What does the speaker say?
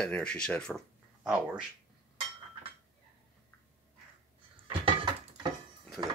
Sitting here, she said, for hours.